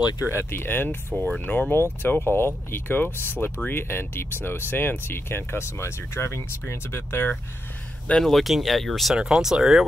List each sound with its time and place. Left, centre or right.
0.2 s speech: left
1.1 s speech: centre
1.4 s speech: left
8.1 s speech: centre
9.1 s speech: centre